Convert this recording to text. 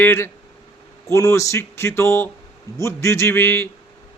কোনো শিক্ষিত বুদ্ধিজীবী।